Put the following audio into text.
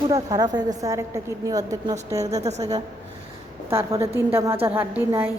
পুরো খারাপ হয়ে গেছে, আরেকটা কিডনি অর্ধেক নষ্ট হয়ে যেতেছে গা। তারপরে তিনটা মাজার হাড্ডি নাই।